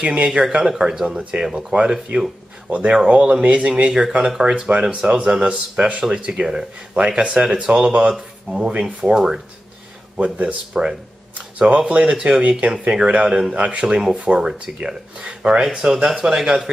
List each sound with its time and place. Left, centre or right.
0.0 s speech: right
10.1 s speech: right
15.6 s speech: centre